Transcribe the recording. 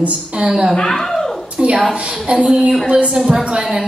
And yeah, and he lives in Brooklyn, and